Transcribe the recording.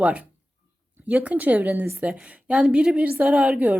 Var. Yakın çevrenizde yani biri bir zarar gördü.